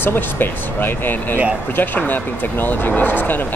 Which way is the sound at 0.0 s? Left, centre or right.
Left.